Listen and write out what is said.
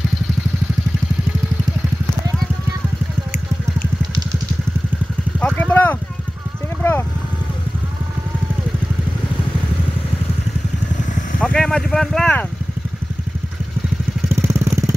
Oke bro, sini bro. Oke, maju pelan-pelan.